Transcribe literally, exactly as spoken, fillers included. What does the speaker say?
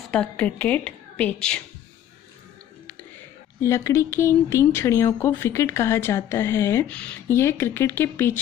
The cricket pitch. लकड़ी की इन तीन छड़ियों को विकेट कहा जाता है। यह क्रिकेट के पिच।